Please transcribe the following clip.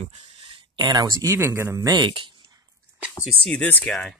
And I was even going to make, so you see this guy.